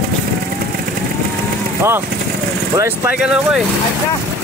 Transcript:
Oh, wala spike na ako eh.